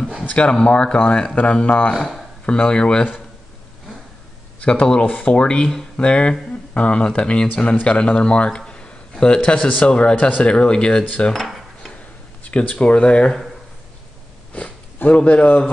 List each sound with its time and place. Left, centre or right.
0.3 s speech: left
2.0 s speech: centre
2.4 s speech: centre
4.6 s a man's voice: left
11.3 s dishes: centre
12.4 s speech: left
15.0 s speech: left